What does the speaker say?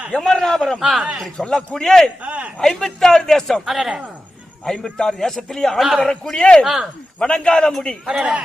யமர்நாபுரம் இப்படி சொல்லக்கூடிய 56 தேசம். 56 தேசத்திலேயே ஆண்டு வரக்கூடிய வணங்காத முடி.